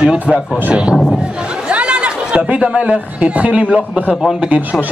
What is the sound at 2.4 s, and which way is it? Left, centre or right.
A man's voice, right.